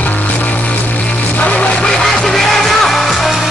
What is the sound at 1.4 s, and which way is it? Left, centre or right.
Music, left.